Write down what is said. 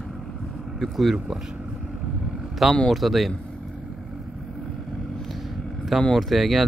Bir kuyruk var. Tam ortadayım. Tam ortaya geldim.